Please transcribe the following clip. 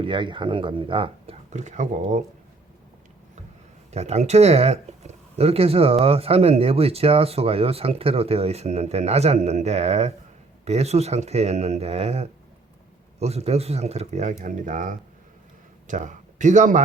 이야기하는 겁니다. 자, 그렇게 하고, 자, 당초에 이렇게 해서 사면 내부의 지하수가 이 상태로 되어 있었는데, 낮았는데 배수 상태였는데 여기서 배수 상태로 이야기합니다. 자, 비가